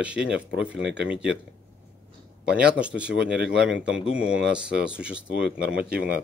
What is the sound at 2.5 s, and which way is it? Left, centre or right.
Speech, centre.